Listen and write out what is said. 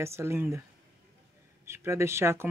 Essa linda. Para deixar como